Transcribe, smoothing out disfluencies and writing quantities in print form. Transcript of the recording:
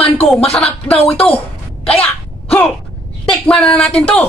Ko, masarap daw ito. Kaya, tikman na natin to.